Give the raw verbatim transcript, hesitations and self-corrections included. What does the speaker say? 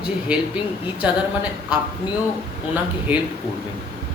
যে helping each other মানে আপনিও ওনাকে হেল্প করবেন।